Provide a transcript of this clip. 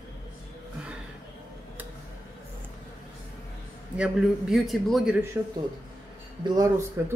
Я бьюти-блогер еще тот. Белорусская.